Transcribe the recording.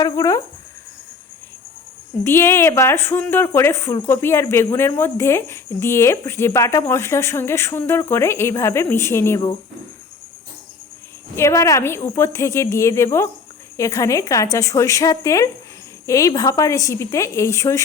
গুঁড়ো দিয়ে এবার সুন্দর করে ফুলকপি আর বেগুনের মধ্যে দিয়ে যে বাটা মশলার সঙ্গে সুন্দর করে এইভাবে মিশিয়ে নেব। এবার আমি উপর থেকে দিয়ে দেব এখানে কাঁচা সরিষার তেল। এই ভাপা রেসিপিতে এই সরিষা।